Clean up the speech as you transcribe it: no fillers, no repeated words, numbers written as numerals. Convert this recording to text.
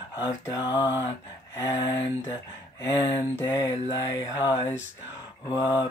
Of dawn and in daylight hearts were.